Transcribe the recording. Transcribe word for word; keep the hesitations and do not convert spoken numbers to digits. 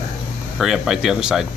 Hurry up, bite the other side.